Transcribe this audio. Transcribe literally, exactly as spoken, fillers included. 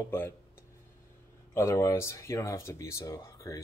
But otherwise, you don't have to be so crazy.